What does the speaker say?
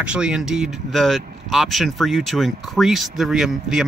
Actually, indeed, the option for you to increase the